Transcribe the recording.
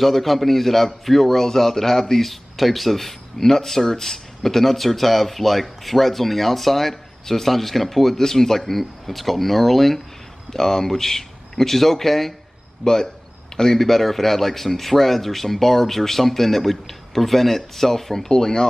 There's other companies that have fuel rails out that have these types of nutserts, but the nutserts have like threads on the outside, so it's not just gonna pull it. This one's like, it's called knurling, which is okay, but I think it'd be better if it had like some threads or some barbs or something that would prevent itself from pulling out.